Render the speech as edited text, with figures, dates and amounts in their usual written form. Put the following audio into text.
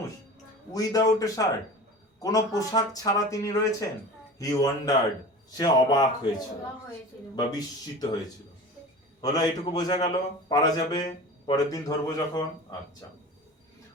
Without a shirt, কোনো পোশাক ছাড়া তিনি রয়েছেন। হি ওয়ান্ডার্ড, সে অবাক হয়েছিল বা বিস্মিত হয়েছিল। হলো, এইটুকু বোঝা গেল? পারা যাবে? পরের দিন ধরবো যখন। আচ্ছা।